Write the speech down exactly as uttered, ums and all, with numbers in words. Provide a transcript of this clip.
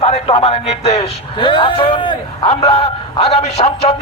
তারেক রহমানের নির্দেশ। আসুন, আমরা আগামী সংসদ।